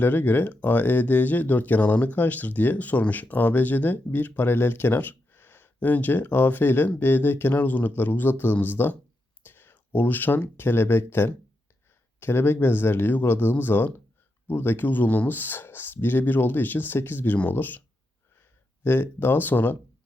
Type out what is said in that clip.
Göre AEDC dörtgen alanı kaçtır diye sormuş. ABCD bir paralel kenar. Önce AF ile BD kenar uzunlukları uzattığımızda oluşan kelebekten kelebek benzerliği uyguladığımız zaman buradaki uzunluğumuz 1'e 1 olduğu için 8 birim olur. Ve daha sonra